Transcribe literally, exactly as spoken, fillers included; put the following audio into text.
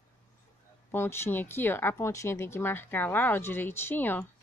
Pontinha aqui, ó. A pontinha tem que marcar lá, ó, direitinho, ó.